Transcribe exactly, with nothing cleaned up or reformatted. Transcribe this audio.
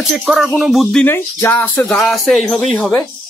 Check করার কোনো বুদ্ধি নেই, যা আছে যা আছে এইভাবেই হবে।